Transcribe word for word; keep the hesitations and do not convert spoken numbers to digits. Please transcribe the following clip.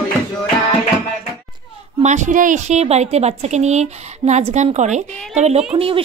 মাসিরা এসে বাড়িতে বাচ্চাকে নিয়ে নাচ গান করে। তবে লক্ষণীয়।